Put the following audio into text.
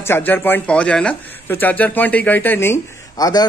Charger point পাওয়া যায় না, তো চার্জার পয়েন্ট এই গাড়িটায় নেই। আদার্স।